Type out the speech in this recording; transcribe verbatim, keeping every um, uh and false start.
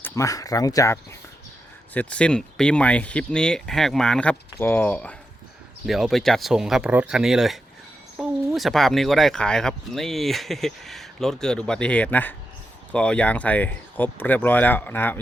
มาหลังจาก เสร็จสิ้นปีใหม่คลิปนี้แหกหมานครับ ก็ เดี๋ยวไปจัดส่งครับรถคันนี้เลย ปู๊สภาพนี้ก็ได้ขายครับ นี่ รถเกิดอุบัติเหตุนะ ก็เอายางใส่ครบเรียบร้อยแล้วนะครับ